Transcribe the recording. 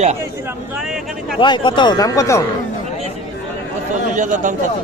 কয় কত দাম কত? 40,000 দাম চাচ্ছে।